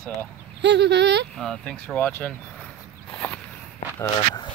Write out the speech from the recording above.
So, thanks for watching.